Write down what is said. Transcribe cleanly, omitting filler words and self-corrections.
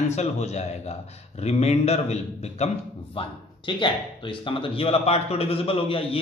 Cancel हो जाएगा, reminder will become 1। ठीक है, तो इसका मतलब ये वाला पार्ट तो डिविजिबल हो गया, ये।